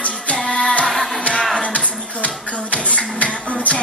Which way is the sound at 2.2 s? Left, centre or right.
Left.